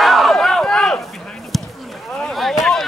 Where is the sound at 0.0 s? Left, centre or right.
Centre.